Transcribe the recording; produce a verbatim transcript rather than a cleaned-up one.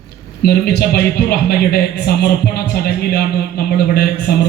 നിർമ്മിച്ച ബൈത്തുറഹ്മയുടെ സമർപ്പണ ചടങ്ങിലാണ് നമ്മളിവിടെ സമർപ്പ.